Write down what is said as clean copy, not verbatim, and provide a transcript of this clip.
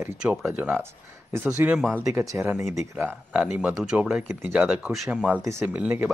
Chopra Jonas. इस तस्वीर में मालती का चेहरा नहीं दिख रहा। नानी मधु चोपड़ा कितनी ज्यादा खुश है मालती से मिलने के बाद।